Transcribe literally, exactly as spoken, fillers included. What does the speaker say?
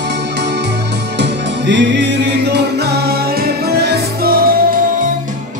Di ritornare presto.